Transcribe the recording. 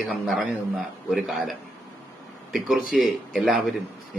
നിറഞ്ഞു നിന്ന ഒരു കാലം. തിക്കുറിശ്ശിയെ എല്ലാവരും.